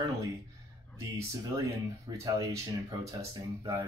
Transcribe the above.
The civilian retaliation and protesting that